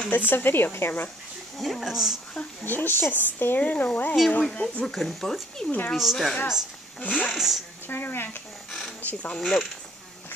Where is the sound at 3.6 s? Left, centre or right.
Left.